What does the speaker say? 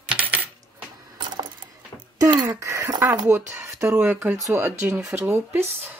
Так, а вот второе кольцо от Дженнифер Лопес.